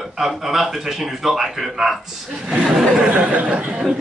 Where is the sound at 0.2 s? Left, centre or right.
Centre.